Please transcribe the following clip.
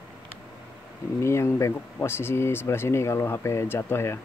Ini yang bengkok posisi sebelah sini kalau HP jatuh ya.